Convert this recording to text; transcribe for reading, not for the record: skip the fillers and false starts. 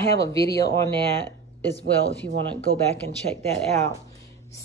I have a video on that as well if you want to go back and check that out.